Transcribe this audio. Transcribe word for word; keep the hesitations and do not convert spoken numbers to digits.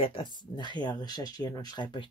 Werde das nachher recherchieren und schreibe euch.